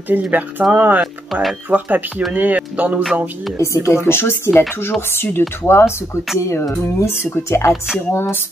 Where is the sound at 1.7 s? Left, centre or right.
Right.